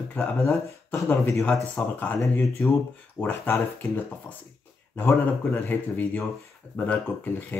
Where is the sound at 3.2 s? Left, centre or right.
Left.